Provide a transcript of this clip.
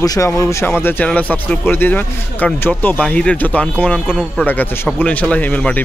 অবশ্যই অবশ্যই আমাদের চ্যানেলটা সাবস্ক্রাইব করে দিয়ে যাবেন, কারণ যত বাহিরের যত uncommon uncommon product আছে সবগুলো ইনশাল্লাহ হিমেল মার্টে।